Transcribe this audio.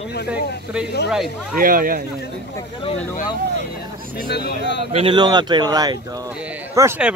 Trail ride. Yeah. Minalungao Trail Ride. Oh. First ever.